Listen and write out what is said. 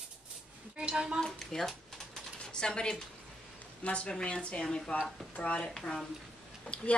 Are you talking about? Yep. Somebody, must have been Rand's family, brought it from. Yeah.